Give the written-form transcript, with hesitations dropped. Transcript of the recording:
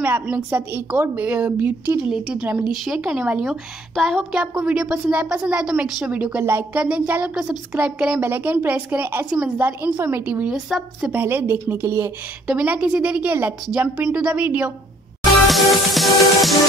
मैं आप लोगों के साथ एक और beauty related remedy share करने वाली हूँ। तो I hope कि आपको वीडियो पसंद आए। पसंद आए तो make sure video को लाइक कर दें, चैनल को सब्सक्राइब करें, bell icon press करें ऐसी मज़ेदार इन्फॉर्मेटिव वीडियो सबसे पहले देखने के लिए। तो बिना किसी देरी के let's jump into the video.